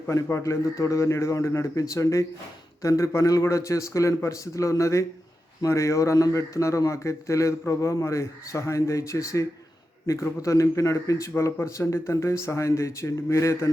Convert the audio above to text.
పని పాటలు ఎందుకు తోడుగా నీడుగా ఉండి నడిపించండి తండ్రి. పనులు కూడా చేసుకోలేని పరిస్థితిలో ఉన్నది. మరి ఎవరు అన్నం పెడుతున్నారో మాకైతే తెలియదు ప్రభా. మరి సహాయం దయచేసి నీ కృపతో నింపి నడిపించి బలపరచండి తండ్రి. సహాయం దయచేయండి మీరే తండ్రి.